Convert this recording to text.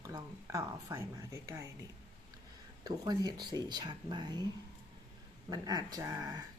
ลองเอาไฟมาใกล้ๆนี่ ทุกคนเห็นสีชัดไหม มันอาจจะ